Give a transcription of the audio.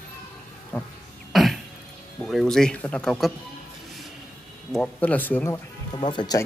Đó. Bộ đề Uzi rất là cao cấp, bóp rất là sướng các bạn, các bác phải tránh.